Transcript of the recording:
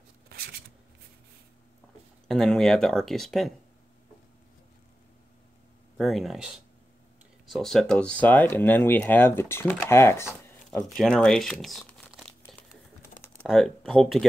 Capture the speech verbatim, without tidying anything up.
And then we have the Arceus pin. Very nice. So I'll set those aside, and then we have the two packs of Generations. I hope to get